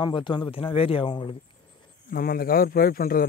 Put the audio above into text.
பொறுத்து வந்து பார்த்திங்கன்னா வேரி ஆகும் உங்களுக்கு. நம்ம அந்த கவர் ப்ரொவைட் பண்ணுறதோட.